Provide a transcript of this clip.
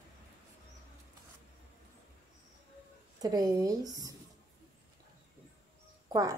3, 4.